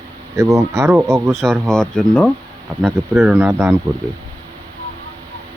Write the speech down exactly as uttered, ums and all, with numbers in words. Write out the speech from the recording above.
এবং আরও অগ্রসর হওয়ার জন্য আপনাকে প্রেরণা দান করবে।